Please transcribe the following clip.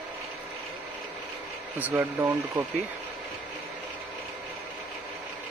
उसके बाद don't copy.